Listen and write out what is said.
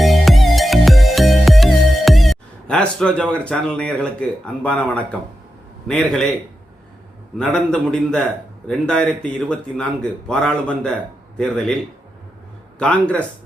Astro Jawahar channel நேயர்களுக்கு அன்பான வணக்கம். நேயர்களே, நடந்து முடிந்த 2024 பாராளுமன்ற தேர்தலில் காங்கிரஸ்